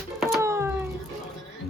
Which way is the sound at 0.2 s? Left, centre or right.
Centre.